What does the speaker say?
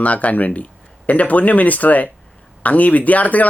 നന്നാക്കാൻ വേണ്ടി. എന്റെ പൊന്നു മിനിസ്റ്ററെ, അങ്ങ് ഈ വിദ്യാർത്ഥികളെ